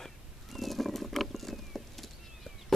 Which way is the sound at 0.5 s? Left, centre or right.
Centre.